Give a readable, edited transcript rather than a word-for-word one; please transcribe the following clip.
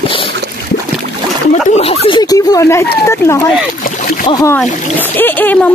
মইতো মাছো দেখি পোৱা নাই তাত নহয়। হয়। এই।